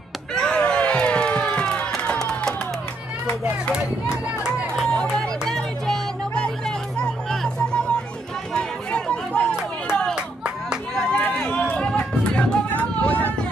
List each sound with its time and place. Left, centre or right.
0.3 s crowd: centre
2.1 s music: centre
3.7 s run: centre
5.5 s music: centre
8.5 s chatter: centre
10.1 s music: centre
11.0 s a sound: centre
11.9 s music: centre